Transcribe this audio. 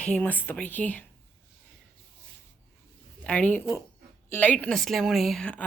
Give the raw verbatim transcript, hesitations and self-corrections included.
हे मस्तपैकी. आणि लाईट नसल्यामुळे.